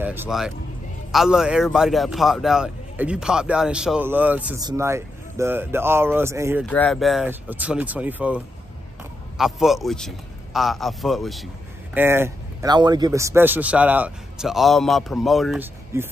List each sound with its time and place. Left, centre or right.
0.0 s speech: centre
6.6 s speech: centre
9.4 s speech: centre